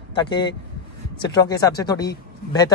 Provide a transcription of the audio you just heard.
ताकि सिट्रॉन के हिसाब से थोड़ी बेहतर।